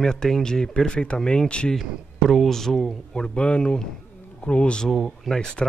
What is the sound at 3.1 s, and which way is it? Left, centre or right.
Speech, centre.